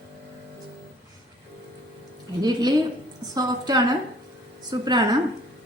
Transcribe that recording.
ഇഡ്ഡലി സോഫ്റ്റാണ്, സൂപ്പറാണ്.